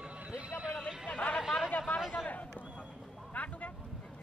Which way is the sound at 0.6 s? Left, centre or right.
Centre.